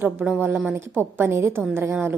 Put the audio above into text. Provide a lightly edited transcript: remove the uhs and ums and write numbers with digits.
రుబ్బడం వల్ల మనకి పప్పు అనేది తొందరగా.